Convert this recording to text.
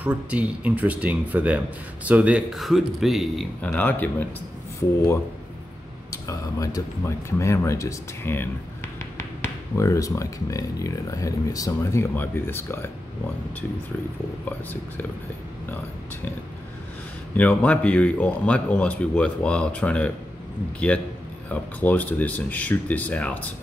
Pretty interesting for them. So there could be an argument for my command range is 10. Where is my command unit? I had him here somewhere. I think it might be this guy. 1, 2, 3, 4, 5, 6, 7, 8, 9, 10. You know, it might almost be worthwhile trying to get up close to this and shoot this out.